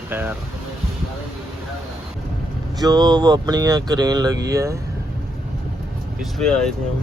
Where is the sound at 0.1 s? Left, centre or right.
Centre.